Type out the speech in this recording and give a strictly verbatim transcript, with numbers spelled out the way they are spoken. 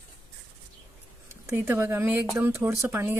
तर इथं बघा, मी एकदम थोडंसं पाणी.